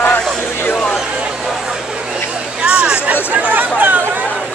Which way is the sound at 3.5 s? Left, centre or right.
Right.